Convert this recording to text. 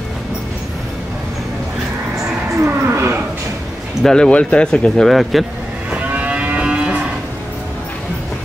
Dale vuelta a eso que se vea aquel.